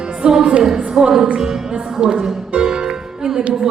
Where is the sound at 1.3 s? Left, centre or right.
Centre.